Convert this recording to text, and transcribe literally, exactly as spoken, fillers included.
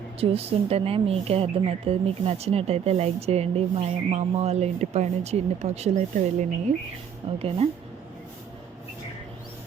చూస్తుంటేనే మీకే అర్థమవుతుంది. మీకు నచ్చినట్టయితే లైక్ చేయండి. మా మా అమ్మ వాళ్ళ ఇంటి పై నుంచి ఇన్ని పక్షులు అయితే వెళ్ళినాయి. ఓకేనా?